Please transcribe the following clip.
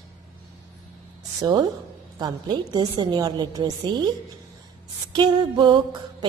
So, complete this in your literacy skill book.